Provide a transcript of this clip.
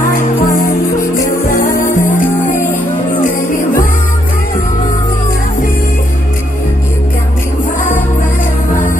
When you're loving me, you make me wild, moving your feet. You got me right, right, right.